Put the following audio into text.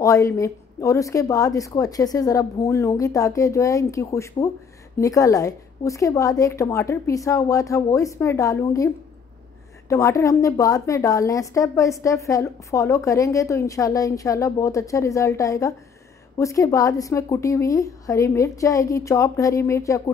Oil में। और उसके बाद इसको अच्छे से ज़रा भून लूँगी ताकि जो है इनकी खुशबू निकल आए। उसके बाद एक टमाटर पीसा हुआ था वो इसमें डालूँगी। टमाटर हमने बाद में डालना है, step by step follow करेंगे तो इंशाल्लाह इंशाल्लाह बहुत अच्छा रिज़ल्ट आएगा। उसके बाद इसमें कुटी हुई हरी मिर्च जाएगी, चॉप्ड हरी मिर्च या।